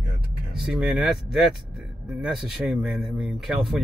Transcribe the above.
See, man, that's a shame, man. I mean, California.